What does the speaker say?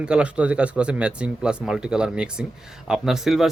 Colour সুতা দিয়ে কাজ করা আছে, matching plus multi colour mixing. আপনার সিলভার।